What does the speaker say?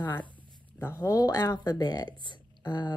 Got the whole alphabet.